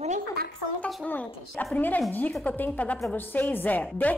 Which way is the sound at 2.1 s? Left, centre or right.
Left.